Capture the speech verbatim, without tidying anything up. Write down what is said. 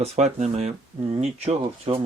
Асфальтними, нічого в цьому.